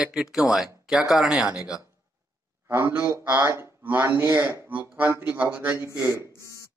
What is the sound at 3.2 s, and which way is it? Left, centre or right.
Speech, right.